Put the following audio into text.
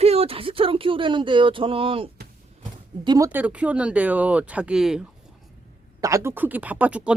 자식처럼 키우려는데요. 저는 네 멋대로 키웠는데요. 자기 나도 크기 바빠 죽겠.